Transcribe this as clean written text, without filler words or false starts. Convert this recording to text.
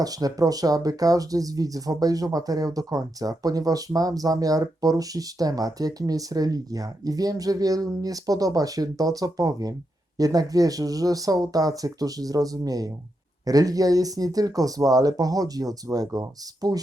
Zacznę, proszę, aby każdy z widzów obejrzał materiał do końca, ponieważ mam zamiar poruszyć temat, jakim jest religia. I wiem, że wielu nie spodoba się to, co powiem, jednak wierzę, że są tacy, którzy zrozumieją. Religia jest nie tylko zła, ale pochodzi od złego. Spójrz.